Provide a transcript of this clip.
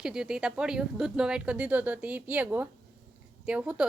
ગયું તે પડ્યું, દૂધનો વાટકો દીધો તો તે પીએ ગો, તે હું તો.